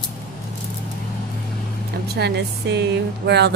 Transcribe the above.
I'm trying to see where all the